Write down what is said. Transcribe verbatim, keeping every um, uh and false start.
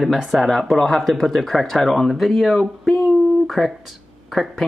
I messed that up, but I'll have to put the correct title on the video. Bing! Correct, correct paint.